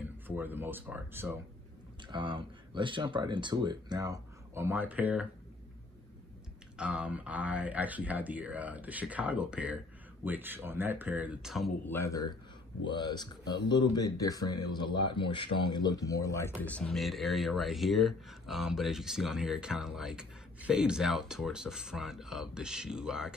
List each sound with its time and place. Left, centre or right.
0.3 s speech: centre
6.8 s speech: centre